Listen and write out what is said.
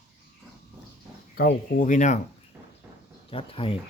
เก้าคู่พี่น้อง จัดให้